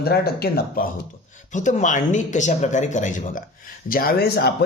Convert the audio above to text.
15% नफा होतो. फक्त मांडणी कशा प्रकारे करायची बघा. ज्यावेळेस आपण